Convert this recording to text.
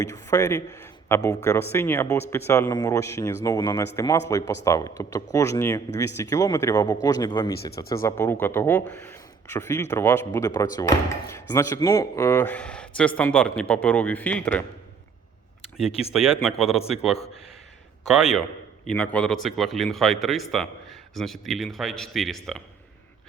В фері, або в керосині, або в спеціальному розчині, знову нанести масло і поставити. Тобто кожні 200 км або кожні 2 місяці. Це запорука того, що фільтр ваш буде працювати. Значить, ну, це стандартні паперові фільтри, які стоять на квадроциклах Кайо і на квадроциклах Linhai 300, значить, і Linhai 400.